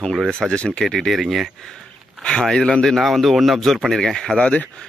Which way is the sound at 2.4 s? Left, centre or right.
Centre.